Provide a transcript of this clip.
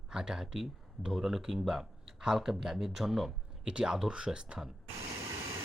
হাঁটাহাঁটি, দৌড়ানো কিংবা হালকা ব্যায়ামের জন্য এটি আদর্শ স্থান।